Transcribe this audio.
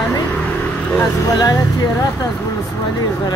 از ولایت هرات، از ولسوالی.